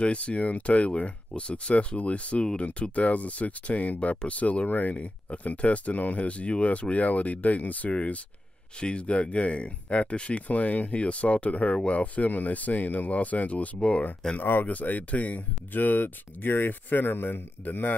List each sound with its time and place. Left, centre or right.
0.0 s speech: left
14.5 s speech: left